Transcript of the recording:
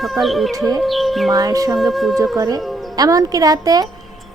সকাল উঠে মায়ের সঙ্গে পুজো করে, এমনকি রাতে।